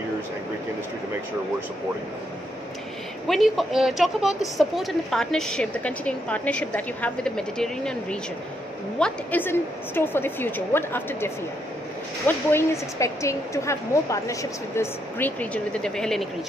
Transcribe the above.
And Greek industry to make sure we're supporting them. When you talk about the support and the partnership, the continuing partnership that you have with the Mediterranean region, what is in store for the future? What after DEFIA? What Boeing is expecting to have more partnerships with this Greek region, with the Hellenic region?